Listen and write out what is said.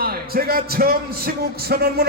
제가 처음 시국 선언문을.